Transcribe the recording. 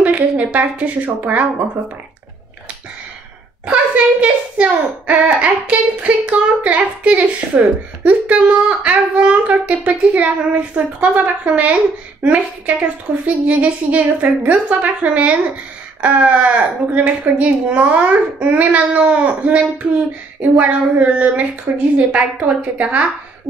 Parce que je n'ai pas acheté ce shampoing-là, donc je pas. Prochaine question. À quelle fréquence laves-tu les cheveux? Justement, avant, quand j'étais petite, je lavais mes cheveux 3 fois par semaine, mais c'est catastrophique, j'ai décidé de faire 2 fois par semaine. Donc le mercredi et le dimanche. Mais maintenant, je n'aime plus, et ou alors le mercredi, j'ai pas le temps, etc.